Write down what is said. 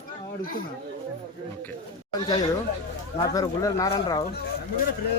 అడుగుతున్నాను. ఓకే. పంచాయతీ. నా పేరు గుల్లెల నారాయణరావు.